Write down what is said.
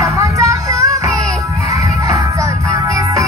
Come on, talk to me, so you can see.